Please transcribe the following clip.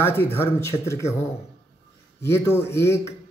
जाति धर्म क्षेत्र के हों, ये तो एक।